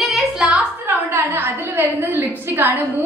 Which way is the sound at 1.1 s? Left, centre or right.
Right.